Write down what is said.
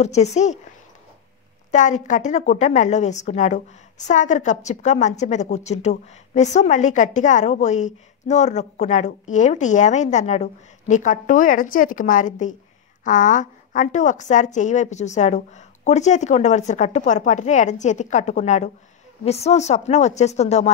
చేసి దాని కట్టిన గుడ్డ మెళ్ళో వేసుకున్నాడు. సాగర్ గప్చిప్గా మంచం మీద కూర్చుంటూ విశ్వం మళ్ళీ గట్టిగా అరవబోయి నోరు నొక్కున్నాడు. ఏమిటి, ఏమైందన్నాడు. నీ కట్టు ఎడం చేతికి మారింది. ఆ అంటూ ఒకసారి చేయి వైపు చూశాడు. కుడి చేతికి ఉండవలసిన కట్టు పొరపాటున ఎడం చేతికి కట్టుకున్నాడు. విశ్వం స్వప్నం వచ్చేస్తుందో.